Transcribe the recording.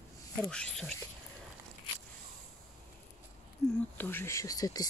Хороший сорт. Ну, вот тоже еще с этой.